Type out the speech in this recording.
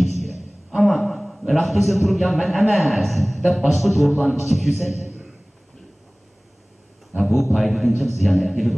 كېرەك. ئەمما راك كېسىلى تۇرۇپ، يا مەن ئەمەس دەپ باشقا دورىلارنى ئىچىپ يۈرسەك، بۇ پايدىدىن جىق زىيان ئەكېلىدۇ.